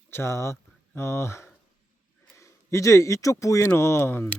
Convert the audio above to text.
자, 이제 이쪽 부위는